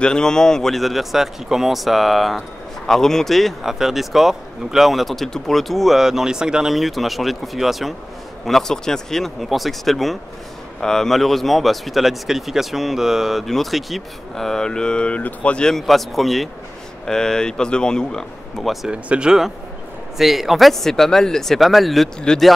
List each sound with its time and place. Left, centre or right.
0.0 s speech: centre
3.6 s speech: centre
6.7 s speech: centre
8.5 s speech: centre; by 15.6 s left
15.6 s speech: centre
17.0 s speech: centre
18.6 s speech: centre
18.9 s speech: right
20.2 s speech: centre